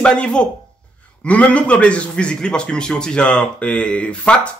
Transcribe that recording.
Ba nivo. Nou menm nou pran plezi sou fizik li paske misye yon ti jan fat.